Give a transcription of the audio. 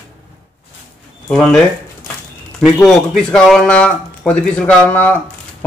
చూడండి, మీకు ఒక పీస్ కావాలన్నా 10 పీసులు కావాలన్నా.